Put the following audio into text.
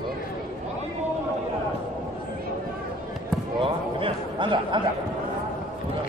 Anda, anda.